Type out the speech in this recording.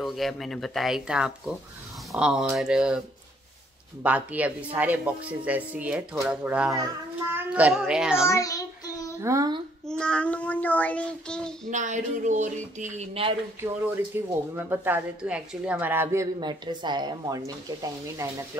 हो गया, मैंने बताया ही था आपको। और बाकी अभी सारे बॉक्सेस ऐसे ही है, थोड़ा थोड़ा कर रहे हैं हम। हाँ, नानू रो रही थी। नायरू रो रही थी। नायरू क्यों रो रही थी वो भी मैं बता देती हूँ। एक्चुअली हमारा अभी अभी मैट्रेस आया है मॉर्निंग के टाइम ही 9 o'clock।